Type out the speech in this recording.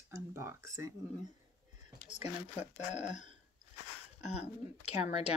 Unboxing. Just gonna put the camera down.